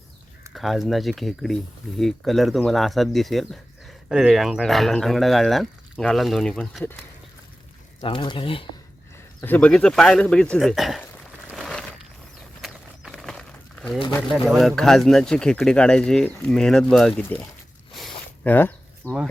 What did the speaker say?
खाजनाची खेकडी ही colour तुम्हाला असाच दिसेल. अरे रे, अंगठा घाला. अंगडा काढला. घाला ना दोन्ही पण. चांगला भेटला रे. असे बघितलं, पाहिलं, बघितलं ते. एक भेटला. बघा, खाजनाची खेकडी काढायची मेहनत बघा किती आहे. हा. मग.